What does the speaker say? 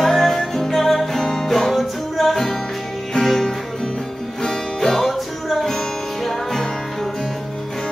นานก็จะรักเพียงคุณ ก็จะรักแค่คุณ